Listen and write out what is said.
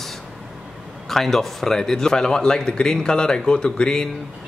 Kind of red. If I like the green color, I go to green.